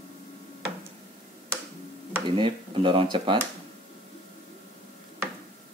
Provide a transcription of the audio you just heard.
Ini pendorong cepat.